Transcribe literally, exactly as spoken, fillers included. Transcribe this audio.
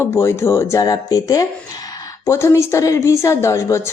বৈধ, যারা পেতে প্রথম স্তরের ভিসা দশ বছর।